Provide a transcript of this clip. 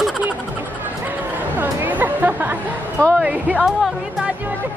Kita. Hoy, awa kita jud.